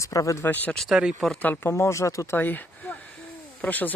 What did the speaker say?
Sprawy 24 i portal Pomorza. Tutaj proszę.